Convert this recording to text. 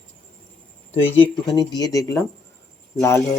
তো এই যে একটুখানি দিয়ে দেখলাম লাল হয়ে।